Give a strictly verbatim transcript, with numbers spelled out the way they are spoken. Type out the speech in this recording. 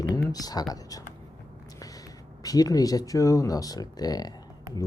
B는 사가 되죠. B를 이제 쭉 넣었을 때.